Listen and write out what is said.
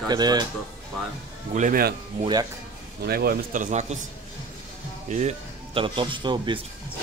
Къде е големия моряк? До него е мистер Знакос и тараторчето е убийство.